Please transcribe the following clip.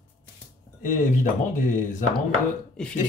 Et évidemment des amandes effilées.